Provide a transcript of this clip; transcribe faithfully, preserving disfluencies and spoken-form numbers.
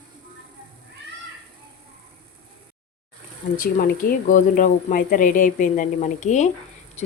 మంచిగా మనకి గోధుమ రవ్వ ఉప్మా అయితే రెడీ అయిపోయిందండి మనకి.